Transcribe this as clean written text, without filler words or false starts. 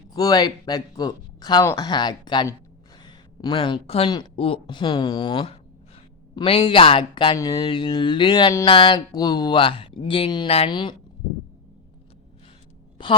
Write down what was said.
กล้วยประกบเข้าหากัน เหมือนคนอุโห ไม่อยากกันเลื่อนน่ากลัวยินนั้น